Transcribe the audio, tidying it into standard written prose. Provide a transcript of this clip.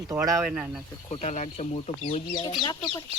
ધોડાવે ના ના ખોટા લાગશે, મોટો ભોજી આવે.